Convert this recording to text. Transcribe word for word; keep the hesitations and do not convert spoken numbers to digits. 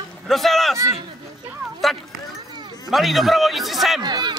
Kdo se hlásí? Tak, malí dobrovolníci sem!